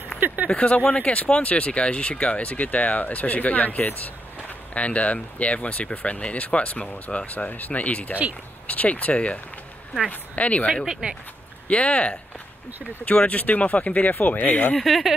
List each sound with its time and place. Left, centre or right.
0.5 s speech: left
7.2 s speech: left
10.9 s speech: centre
11.6 s speech: left
14.8 s speech: centre